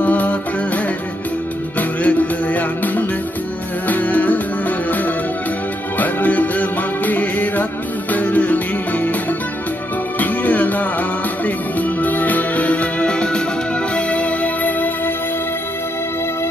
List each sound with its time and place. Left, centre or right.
0.0 s music: left
1.8 s music: left
10.1 s music: left